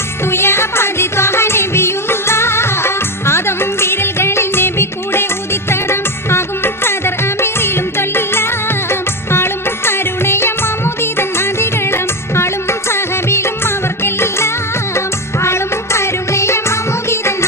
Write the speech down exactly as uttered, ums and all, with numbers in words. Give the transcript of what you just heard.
തുയപതി ത്വഹ നബിയുള്ള. ആദം വിരൽകളിൽ നബി കൂടെ ഉദിത്തതം ആകും സദർ അമീറിലും തൊല്ലാം. ആളും കരുണയ മമുദിതൻ നദികളം ആളും സഹബിലും അവർക്കെല്ലാം. ആളും കരുണയ മമുദിതൻ.